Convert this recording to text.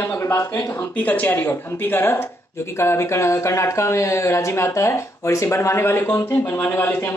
हम अगर बात करें तो हम्पी का चैरियट, हम्पी का रथ, जो कि अभी कर्नाटका में राज्य में आता है, और इसे बनवाने वाले कौन थे? बनवाने वाले थे।